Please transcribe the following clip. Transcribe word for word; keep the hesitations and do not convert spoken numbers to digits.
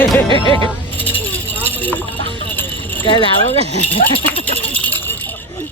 काय झालं काय?